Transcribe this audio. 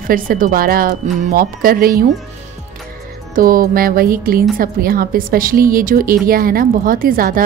फिर से दोबारा मॉप कर रही हूँ। तो मैं वही क्लीन सब यहाँ पे, स्पेशली ये जो एरिया है ना बहुत ही ज़्यादा।